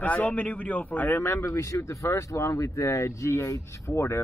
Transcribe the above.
So many video for I remember we shoot the first one with the GH4, the